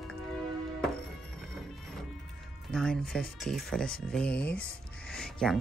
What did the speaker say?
$9.50 for this vase. Yeah, I'm